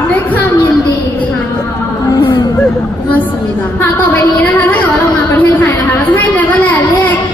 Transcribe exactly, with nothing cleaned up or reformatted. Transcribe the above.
ด้วยความยินดีค่ะ 고맙습니다. ค่ะต่อไปนี้นะคะ ถ้าเกิดว่าเรามาประเทศไทยนะคะเราจะให้เนเวอร์แลนด์เรียก